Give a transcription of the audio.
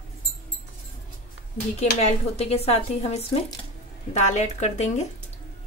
घी के मेल्ट होते के साथ ही हम इसमें दाल ऐड कर देंगे।